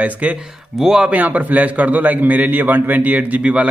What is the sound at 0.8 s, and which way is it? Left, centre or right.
Speech, centre.